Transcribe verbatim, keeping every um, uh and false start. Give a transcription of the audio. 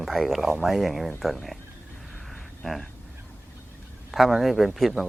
ภัยกับเราไหมอย่างนี้เป็นต้นไง ถ้ามันไม่เป็นพิษมัน